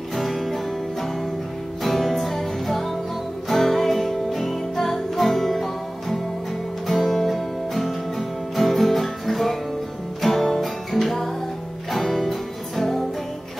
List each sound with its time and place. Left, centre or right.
0.1 s music: centre
1.8 s music: centre